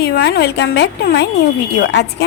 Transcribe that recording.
Everyone, welcome back to my new video. আজকে